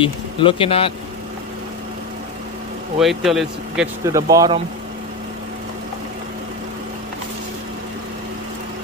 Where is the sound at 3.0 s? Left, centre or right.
Centre.